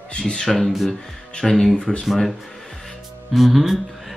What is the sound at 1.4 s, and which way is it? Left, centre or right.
Speech, centre.